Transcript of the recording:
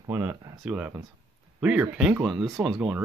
Why not? See what happens. Look at your pink one. This one's going